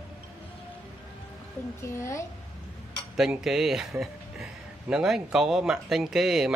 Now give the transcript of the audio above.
ទិញគេ ទិញគេហ្នឹងហើយ កម៉ាក់ទិញគេ។